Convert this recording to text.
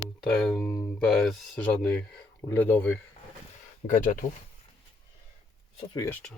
Ten bez żadnych LEDowych gadżetów. Co tu jeszcze?